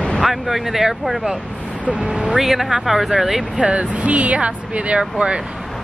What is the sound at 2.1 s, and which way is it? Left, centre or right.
Speech, right.